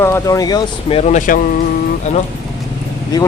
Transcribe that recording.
Mga Attorney Girls, meron na siyang ano, hindi ko